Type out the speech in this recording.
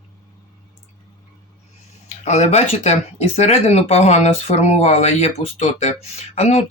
Але бачите, і середину погано сформувала, є пустоти. А ну,